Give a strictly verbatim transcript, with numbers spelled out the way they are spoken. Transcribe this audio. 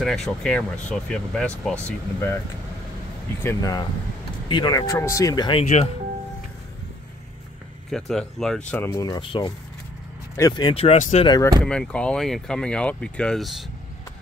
An actual camera, so if you have a basketball seat in the back, you can uh, you don't have trouble seeing behind you. Got the large sun and moonroof. So if interested, I recommend calling and coming out because